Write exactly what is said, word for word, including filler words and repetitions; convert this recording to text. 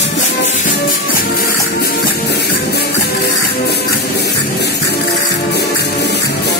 (no speech)